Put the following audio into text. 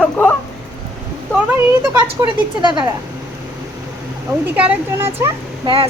গো, তোর বাড়িরই তো কাজ করে দিচ্ছে দাদারা। ওইদিকে আরেকজন আছে, ব্যাস।